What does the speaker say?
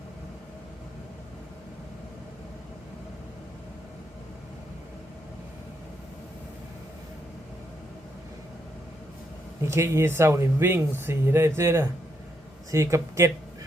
นิเคอีเช้านี่วิ่ง 4 ได้ซื้อนะ 4 กับ 7